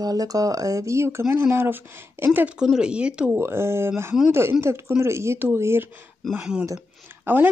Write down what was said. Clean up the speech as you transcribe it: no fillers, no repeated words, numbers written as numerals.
متعلقة بيه، وكمان هنعرف إمتى بتكون رؤيته محمودة وامتى بتكون رؤيته غير محمودة. اولا.